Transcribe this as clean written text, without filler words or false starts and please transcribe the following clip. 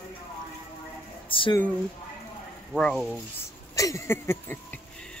2 rows.